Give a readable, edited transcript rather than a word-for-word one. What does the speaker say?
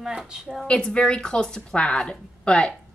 Much, though. It's very close to plaid, but